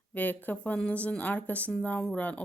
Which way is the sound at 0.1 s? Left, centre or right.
Left.